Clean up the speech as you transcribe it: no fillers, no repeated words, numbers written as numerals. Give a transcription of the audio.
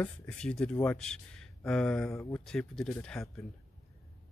If you did watch, what tape did it happen?